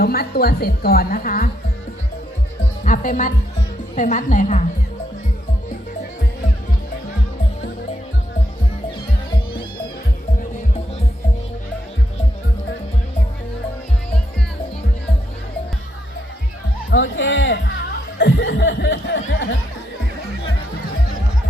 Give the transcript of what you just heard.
ยวมัดตัวเสร็จก่อนนะคะ อ่ะไปมัด ไปมัดหน่อยค่ะ โอเค